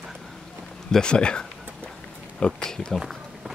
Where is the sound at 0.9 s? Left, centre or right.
Centre.